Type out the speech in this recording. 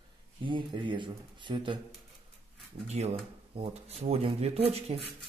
И режу все это дело. Вот, сводим две точки.